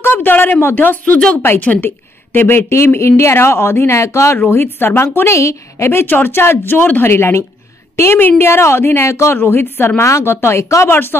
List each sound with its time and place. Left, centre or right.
0.0 s a woman's voice: left
2.7 s speech: left
4.5 s a woman's voice: left
5.3 s a woman's voice: left
9.4 s a woman's voice: left
10.9 s a woman's voice: left